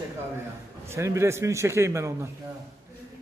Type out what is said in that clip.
Abi ya. Senin bir resmini çekeyim ben ondan.